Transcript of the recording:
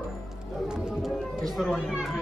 Посторонние.